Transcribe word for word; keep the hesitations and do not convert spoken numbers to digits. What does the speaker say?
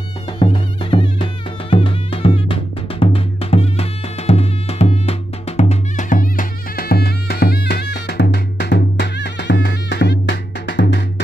(no speech)